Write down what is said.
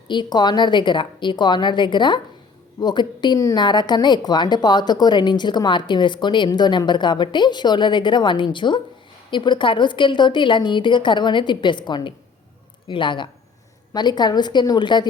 ఈ కార్నర్ దగ్గర 1.5 కన్నా ఎక్కువ, అంటే పావుతక్కువ 2 ఇంచులకు మార్కింగ్ వేసుకోండి. 8వ నెంబర్ కాబట్టి షోల్డర్ దగ్గర 1 ఇంచు. ఇప్పుడు కర్వ్ స్కేల్ తోటి ఇలా నీట్గా కర్వ్ అనేది తిప్పేసుకోండి ఇలాగా. మళ్ళీ కర్వ్ స్కేల్ని ఉల్టా.